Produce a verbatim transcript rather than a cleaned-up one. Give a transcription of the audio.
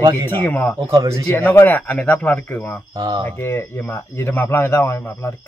ที่มา โอ้ conversation 那个呢，阿没他ပလာကမှာကဲယမယတမပလာတော့မပလာ။